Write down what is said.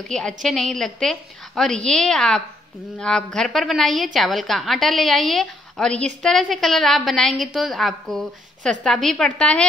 कि अच्छे नहीं लगते। और ये आप घर पर बनाइए, चावल का आटा ले आइए और इस तरह से कलर आप बनाएंगे तो आपको सस्ता भी पड़ता है।